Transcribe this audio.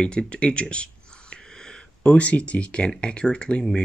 Edges. OCT can accurately measure.